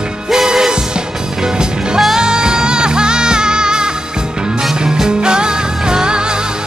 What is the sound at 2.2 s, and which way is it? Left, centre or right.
Music, centre.